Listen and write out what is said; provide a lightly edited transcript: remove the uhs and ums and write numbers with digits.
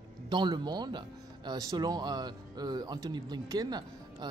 Dans le monde, selon Antony Blinken.